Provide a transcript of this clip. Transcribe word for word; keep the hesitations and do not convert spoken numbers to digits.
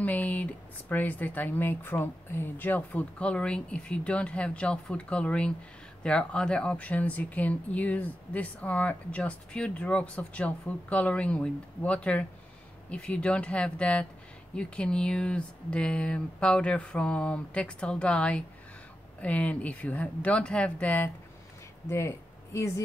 Made sprays that I make from uh, gel food coloring. If you don't have gel food coloring, there are other options you can use. These are just few drops of gel food coloring with water. If you don't have that, you can use the powder from textile dye, and if you ha don't have that, the easiest